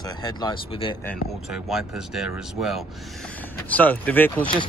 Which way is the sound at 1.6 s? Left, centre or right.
Centre.